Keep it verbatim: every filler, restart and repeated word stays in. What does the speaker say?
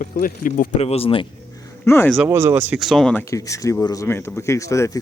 Пекли, хліб був привозний. Ну і завозилась фіксована кількість хлібу, розумієте, бо кількість людей.